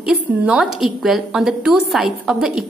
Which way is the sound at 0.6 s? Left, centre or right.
Centre.